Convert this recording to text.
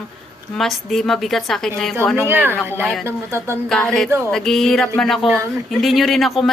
Mas di mabigat sa akin ngayon kung anong meron ako ngayon. Lahat ng matatanda Kahit rito, naghihirap man ako, hindi nyo rin ako.